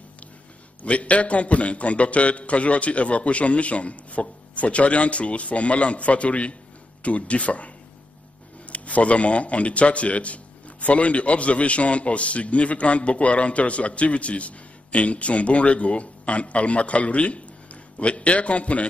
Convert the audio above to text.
The air component conducted casualty evacuation mission for Chadian troops from Malam Fatori to Diffa. Furthermore, on the 30th, following the observation of significant Boko Haram terrorist activities in Tumbun Rego and Al-Makaluri, the air component